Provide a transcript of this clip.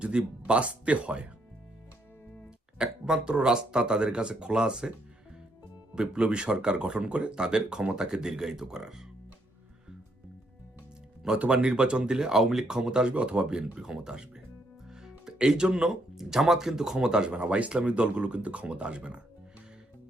যদি বাঁচতে হয়, একমাত্র রাস্তা তাদের কাছে খোলা আছে বিপ্লবী সরকার গঠন করে তাদের ক্ষমতাকে দীর্ঘায়িত করার। নয়তোবা নির্বাচন দিলে আওয়ামী লীগ ক্ষমতা আসবে অথবা বিএনপি ক্ষমতা আসবে। এই জন্য জামাত কিন্তু ক্ষমতা আসবে না বা ইসলামিক দলগুলো কিন্তু ক্ষমতা আসবে না।